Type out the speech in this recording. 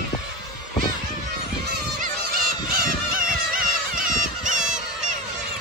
(no speech)